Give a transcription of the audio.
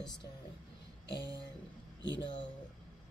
Sister, and you know,